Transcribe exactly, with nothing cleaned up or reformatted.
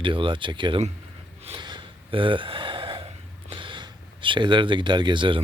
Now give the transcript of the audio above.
Videolar çekerim. Ve şeyleri de gider gezerim.